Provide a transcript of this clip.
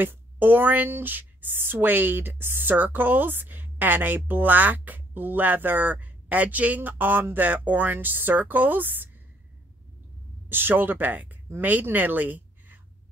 With orange suede circles and a black leather edging on the orange circles. Shoulder bag, made in Italy.